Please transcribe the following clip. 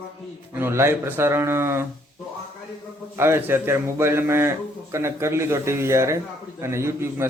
એનું લાઈવ પ્રસારણ આવે છે. અત્યારે મોબાઈલ મેં કનેક્ટ કરી લીધો ટીવી યારે અને યુટ્યુબમાં.